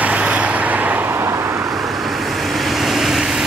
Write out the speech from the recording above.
(no speech)